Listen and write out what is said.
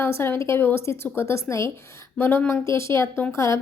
पावसाळ्यामध्ये काही व्यवस्थित सुकतच नाही, म्हणून मग ती अशी यातून खराब.